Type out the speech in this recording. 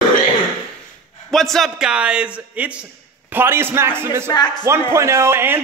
What's up, guys? It's Podius Maximus 1.0 and